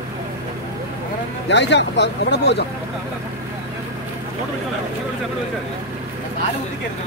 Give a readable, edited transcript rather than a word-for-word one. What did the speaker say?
അവിടെ പോച്ചാ.